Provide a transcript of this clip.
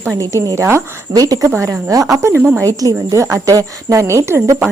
பண்ணிட்டு நேரா வீட்டுக்கு வராங்க. அப்ப நம்ம மைதிலி வந்து, அத்தை நான் நேற்று இருந்து